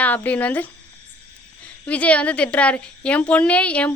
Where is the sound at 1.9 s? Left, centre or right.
Left.